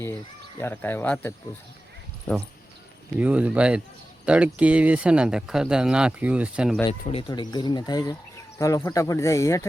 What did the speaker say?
યાર, કાંઈ વાત જ પૂછો. તો વ્યૂઝ ભાઈ, તડકી એવી છે ને તે ખતરનાક વ્યૂઝ છે ને ભાઈ. થોડી થોડી ગરમી થાય છે. ચાલો, ફટાફટ જાય હેઠ.